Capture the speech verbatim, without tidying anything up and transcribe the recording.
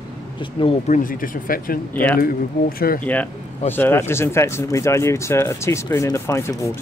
Just normal Brinsea disinfectant, Yeah. diluted with water. Yeah. So that disinfectant, we dilute a, a teaspoon in a pint of water.